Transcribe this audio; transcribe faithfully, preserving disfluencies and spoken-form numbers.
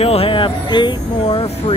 Still have eight more free.